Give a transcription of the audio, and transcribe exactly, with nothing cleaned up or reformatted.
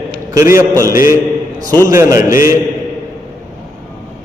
ಕರಿಯಪ್ಪಲ್ಲಿ, Suldenahalli.